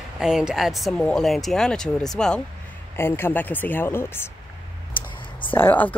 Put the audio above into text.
And add some more Orlandiana to it as well, and come back and see how it looks. So I've